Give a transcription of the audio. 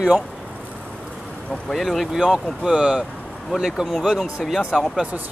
Gluant. Donc vous voyez le riz gluant qu'on peut modeler comme on veut, donc c'est bien, ça remplace aussi.